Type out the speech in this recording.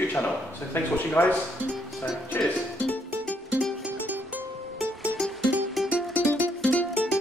Channel. So thanks for watching, guys. So cheers.